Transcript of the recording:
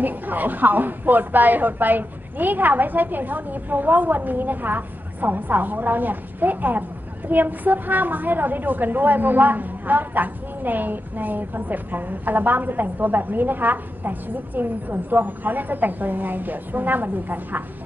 เขา โหดไปโหดไปนี่ค่ะไม่ใช่เพียงเท่านี้ เพราะว่าวันนี้นะคะสองสาวของเราเนี่ยได้แอบเตรียมเสื้อผ้ามาให้เราได้ดูกันด้วย เพราะว่านอกจากที่ในคอนเซปต์ของอัลบั้มจะแต่งตัวแบบนี้นะคะ แต่ชีวิตจริงส่วนตัวของเขาเนี่ยจะแต่งตัวยังไง เดี๋ยวช่วงหน้ามาดูกันค่ะ